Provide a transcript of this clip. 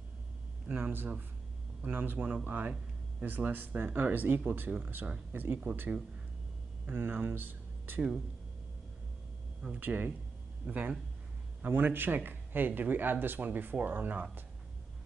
Nums1 of I is less than, or is equal to, sorry, is equal to nums2 of j, then I want to check, hey, did we add this one before or not?